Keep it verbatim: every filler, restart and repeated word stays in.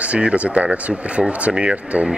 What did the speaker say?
gewesen. Das hat eigentlich super funktioniert und